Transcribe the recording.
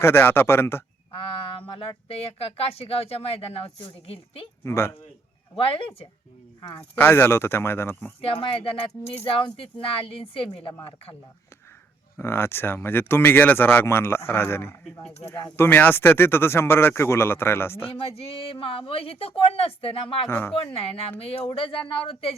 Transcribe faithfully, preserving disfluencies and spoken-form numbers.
आहे आतापर्यंत? आ, मला वाटतं एका काशीगावच्या मैदानावर तेवढी गेलती. बर. वाळव्याच्या. हा ते- काय झालं होतं त्या मैदानात मग? त्या मैदानात मी जाऊन तिथनं आली आणि सेमीला मार खाल्ला. अच्छा, म्हणजे तुम्ही गेल्याचा राग मानला राजाने. हा, माझा राग. तुम्ही असत्या तिथं तर शंभर टक्के गुलालात राहिला असता. मी म्हणजे मा- मग इथं कोण नसतं ना, माग हा. कोण नाही ना, मी एवढं जनावर. त्याच्या.